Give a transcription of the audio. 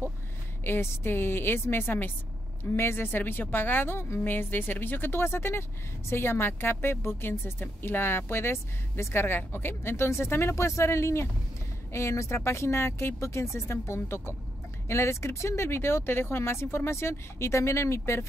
Es mes a mes. Mes de servicio pagado, mes de servicio que tú vas a tener. Se llama Cape Booking System y la puedes descargar, ¿ok? Entonces también lo puedes usar en línea en nuestra página capebookingsystem.com. En la descripción del video te dejo más información y también en mi perfil.